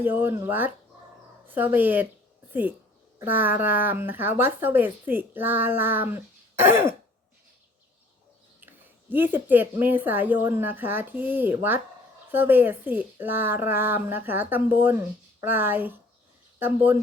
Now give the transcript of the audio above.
ยนวัด เสวตศิลารามนะคะ วัดเสวตศิลาราม 27 เมษายนนะคะที่วัดเสวตศิลารามนะคะตำบลปลาย ตำบล